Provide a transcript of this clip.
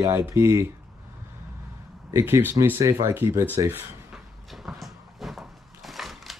VIP. It keeps me safe, I keep it safe.